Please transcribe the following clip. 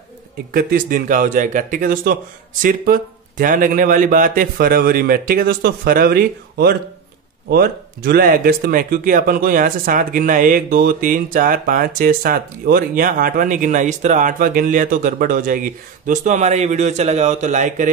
31 दिन का हो जाएगा। ठीक है दोस्तों, सिर्फ ध्यान रखने वाली बात है फरवरी में। ठीक है दोस्तों, फरवरी और जुलाई अगस्त में, क्योंकि अपन को यहाँ से 7 गिनना है, 1 2 3 4 5 6 7, और यहाँ 8वां नहीं गिनना। इस तरह 8वां गिन लिया तो गड़बड़ हो जाएगी। दोस्तों हमारा ये वीडियो अच्छा लगा हो तो लाइक करें।